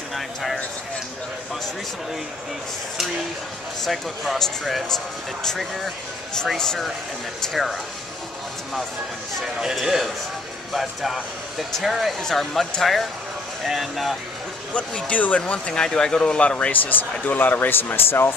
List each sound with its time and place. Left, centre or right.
0.1 s a sound: centre
3.8 s speech: centre
9.4 s a man's voice: centre
12.2 s speech: centre
13.7 s speech: centre
14.7 s speech: left
15.7 s speech: centre; by 18.3 s left